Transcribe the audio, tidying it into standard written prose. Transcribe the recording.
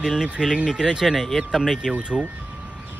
દિલની ફિલિંગ નીકળે છે ને એ જ તમને કહું છું.